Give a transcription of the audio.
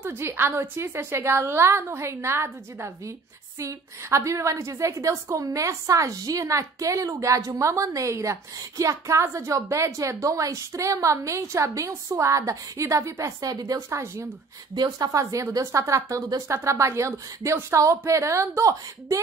De a notícia chegar lá no reinado de Davi, sim, a Bíblia vai nos dizer que Deus começa a agir naquele lugar de uma maneira que a casa de Obed-Edom é extremamente abençoada. E Davi percebe, Deus está agindo, Deus está fazendo, Deus está tratando, Deus está trabalhando, Deus está operando.